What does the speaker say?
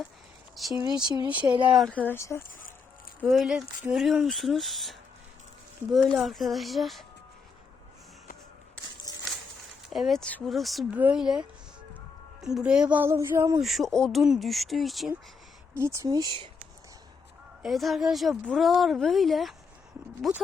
Çivili çivili şeyler arkadaşlar. Böyle görüyor musunuz? Böyle arkadaşlar. Evet, burası böyle. Buraya bağlamışlar ama şu odun düştüğü için gitmiş. Evet arkadaşlar, buralar böyle. Bu